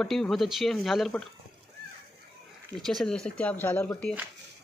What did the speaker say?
पट्टी भी बहुत अच्छी है, झालर पट्टी नीचे से देख सकते हैं आप, झालर पट्टी है।